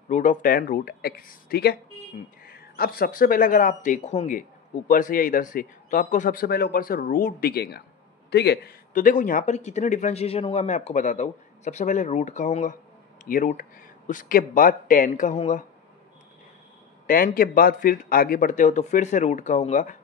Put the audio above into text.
Root of tan root x, ठीक है। अब सबसे पहले अगर आप देखोगे ऊपर से या इधर से, तो आपको सबसे पहले ऊपर से रूट दिखेगा, ठीक है। तो देखो यहाँ पर कितने डिफ्रेंशिएशन होगा मैं आपको बताता हूँ। सबसे पहले रूट का होगा, ये रूट, उसके बाद टेन का होगा, टेन के बाद फिर आगे बढ़ते हो तो फिर से रूट का होगा।